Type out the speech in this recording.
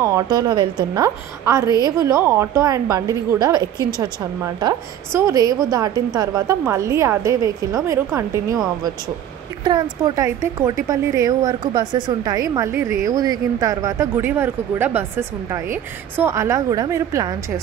ఆటోలో వెళ్తున్నా ఆ రేవులో ఆటో అండ్ బండిని కూడా ఎక్కించవచ్చు అనమాట. సో రేవు దాటిన తర్వాత మళ్ళీ అదే వెహికల్లో మీరు కంటిన్యూ అవ్వచ్చు. ట్రాన్స్పోర్ట్ అయితే కోటిపల్లి రేవు వరకు బస్సెస్ ఉంటాయి. మళ్ళీ రేవు దిగిన తర్వాత గుడి వరకు కూడా బస్సెస్ ఉంటాయి. సో అలా కూడా మీరు ప్లాన్ చేసుకోవచ్చు.